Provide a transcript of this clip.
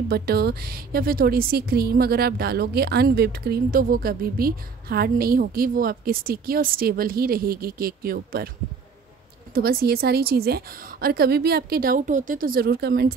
Butter या फिर थोड़ी सी क्रीम अगर आप डालोगे, अनव्हिप्ड क्रीम, तो वो कभी भी हार्ड नहीं होगी, वो आपकी स्टिकी और स्टेबल ही रहेगी केक के ऊपर। तो बस ये सारी चीज़ें, और कभी भी आपके डाउट होते तो ज़रूर कमेंट।